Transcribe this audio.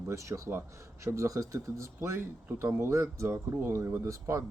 Без чохла. Щоб захистити дисплей, тут AMOLED, заокруглений водоспад.